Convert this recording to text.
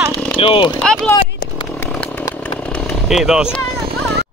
Joo. Aplodit. Kiitos.